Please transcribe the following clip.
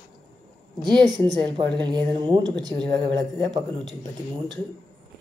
ஜிஎஸ்டியின் செயல்பாடுகள் ஏதேனும் மூன்று பற்றி விரிவாக விளக்குக. பக்கம் 133.